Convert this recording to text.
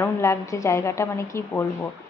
লাগছে জায়গাটা, মানে কি বলবো।